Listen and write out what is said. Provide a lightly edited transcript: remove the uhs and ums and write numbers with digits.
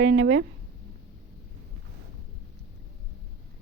নেবে।